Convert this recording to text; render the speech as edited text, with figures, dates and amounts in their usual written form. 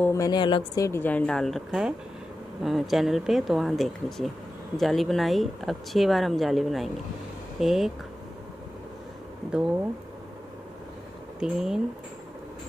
मैंने अलग से डिज़ाइन डाल रखा है चैनल पे, तो वहाँ देख लीजिए। जाली बनाई, अब 6 बार हम जाली बनाएंगे। 1 2 3।